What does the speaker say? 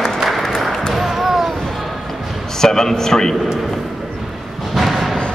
7-3.